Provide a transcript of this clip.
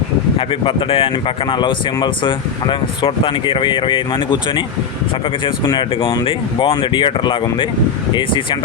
Happy birthday అని పక్కన love symbols, అంటే చూడటానికి 20-25 మంది కూర్చొని చక్కగా చేసుకునేట్టుగా ఉంది. బాగుంది, థియేటర్ లాగా ఉంది. AC centre.